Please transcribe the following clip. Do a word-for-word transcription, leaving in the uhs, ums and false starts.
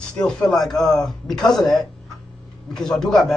Still feel like uh, because of that, because y'all do got